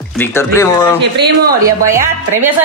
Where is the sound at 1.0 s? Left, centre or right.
Right.